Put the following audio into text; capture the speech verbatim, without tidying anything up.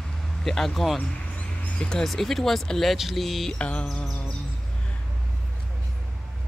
They are gone. Because if it was allegedly um,